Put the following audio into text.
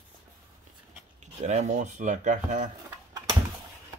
Aquí tenemos la caja.